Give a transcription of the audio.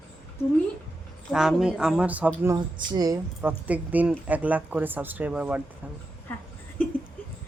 তুমি আমার স্বপ্ন হচ্ছে প্রত্যেক দিন 1 লাখ করে সাবস্ক্রাইবার বাড়তে থাকবে। হ্যাঁ।